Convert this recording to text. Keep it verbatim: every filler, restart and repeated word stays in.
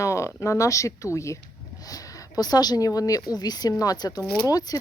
На наші туї. Посаджені вони у вісімнадцятому році.